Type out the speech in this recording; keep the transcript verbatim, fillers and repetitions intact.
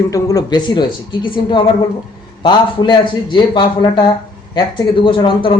সিমটমগুলো বেশি রয়েছে। কী কী সিমটম আবার বলবো? পা ফুলে আছে, যে পা ফোলাটা এক থেকে দু বছর অন্তর।